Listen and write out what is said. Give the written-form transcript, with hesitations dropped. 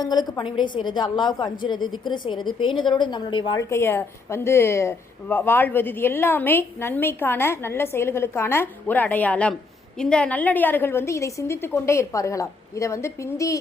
ங்களுக்கு பணிவிடை செய்கிறது, அல்லாஹ்வுக்கு அஞ்சுறது, திக்ரு செய்கிறது, பேணுதலோடு நம்மளுடைய வாழ்க்கையை வந்து வாழ்வது, இது எல்லாமே நன்மைக்கான நல்ல செயல்களுக்கான ஒரு அடையாளம். இந்த நல்லடியார்கள் வந்து இதை சிந்தித்து கொண்டே இருப்பார்களாம். இதை வந்து பிந்தி.